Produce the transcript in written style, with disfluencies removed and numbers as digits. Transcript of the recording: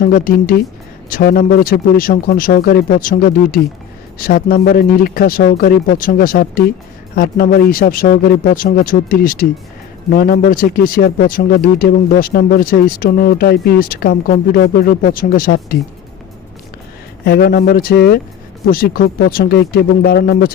সংখ্যা 3টি। 6 নম্বর হচ্ছে পরিসংখ্যান সহকারী পদ সংখ্যা 2টি। 7 নম্বরে নিরীক্ষা সহকারী পদ সংখ্যা 7টি। 8 নম্বরে হিসাব সহকারী পদ সংখ্যা 36টি। 9 নম্বর হচ্ছে কেশিয়ার পদ সংখ্যা 2টি এবং 10 নম্বর হচ্ছে stenotypist cum computer operator পদ সংখ্যা 7টি। 11 নম্বর হচ্ছে প্রশিক্ষক পদ সংখ্যা 1টি এবং 12 নম্বর হচ্ছে।